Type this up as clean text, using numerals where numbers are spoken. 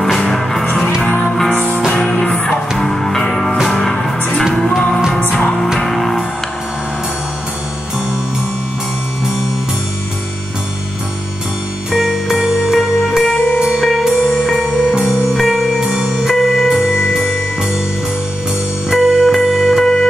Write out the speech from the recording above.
Care which way you fall, they do all the talking.